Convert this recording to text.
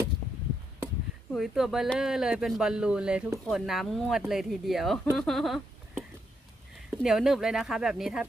หุยตัวเบลเลอร์เลยเป็นบอลลูนเลยทุกคนน้ำงวดเลยทีเดียว เหนียวหนึบเลยนะคะ แบบนี้ถ้า